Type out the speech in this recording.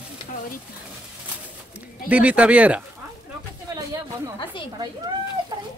Ahorita. Dinita Viera. Ay, creo que sí me la llevo, ¿no? Ah, sí. Para allá, para allá.